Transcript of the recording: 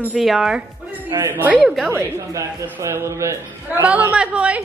VR. All right, Mom, Where are you going? Come back this way a little bit. Follow my voice.